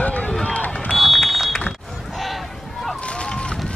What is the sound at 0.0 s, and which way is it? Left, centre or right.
Run, left.